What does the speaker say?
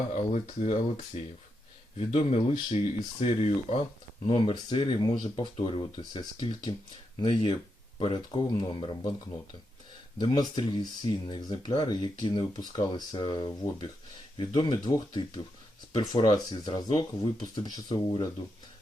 Алексєєв. Відомі лише із серією А, номер серії може повторюватися, оскільки не є порядковим номером банкноти. Демонстраційні екземпляри, які не випускалися в обіг, відомі двох типів: з перфорації зразок, випуск тимчасового уряду.